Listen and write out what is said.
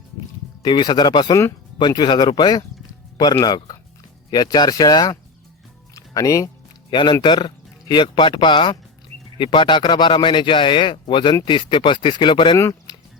23,000पासून 25,000 रुपये पर नग. या चार शेळ्या. आणि यानंतर ही एक पाट पहा. ही पाट 11-12 महिन्याची आहे. वजन 30 ते 35 किलोपर्यंत.